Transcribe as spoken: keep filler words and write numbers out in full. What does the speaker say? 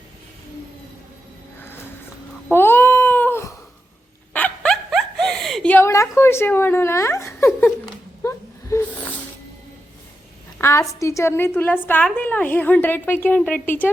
ओ, एवढा खुश आहे म्हणून हा? आज टीचरने तुला स्टार दिला. हे हंड्रेड पैकी हंड्रेड टीचर.